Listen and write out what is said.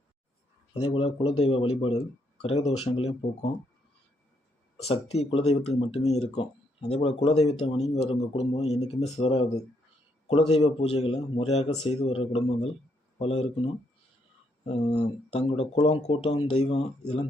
அதே போல் குலதெய்வ வழிபாடு கிரகதோஷங்களையும் போக்கும். சக்தி குலதெய்வத்துக்கு மட்டுமே இருக்கும். அதே போல் குலதெய்வத்தை வணங்கி வர்றவங்க குடும்பம் என்றைக்குமே சிதறாது. குலதெய்வ பூஜைகளை முறையாக செய்து வர்ற குடும்பங்கள் பல இருக்கணும். தங்களோட குலம், கூட்டம், தெய்வம் இதெல்லாம்.